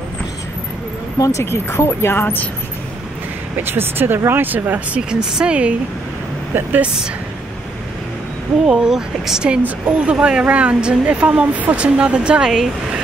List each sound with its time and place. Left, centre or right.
1.4 s speech: left
3.7 s speech: right; by 5.8 s centre
6.5 s speech: right
8.6 s speech: centre